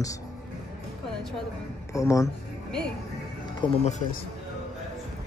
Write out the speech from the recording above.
Come on, try them on. Put them on. Me? Put them on my face.